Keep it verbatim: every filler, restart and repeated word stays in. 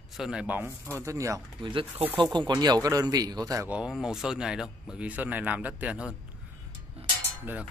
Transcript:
Sơn này bóng hơn rất nhiều, vì rất không không không có nhiều các đơn vị có thể có màu sơn này đâu, bởi vì sơn này làm đắt tiền hơn. Đây là.